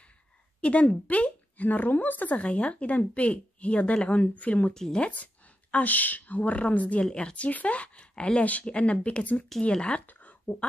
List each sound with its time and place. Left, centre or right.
0.6 s speech: left
2.3 s speech: left
4.7 s speech: centre
5.0 s speech: left
7.1 s speech: centre